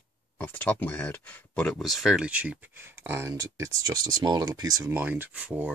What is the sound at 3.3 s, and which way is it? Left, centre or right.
Speech, right.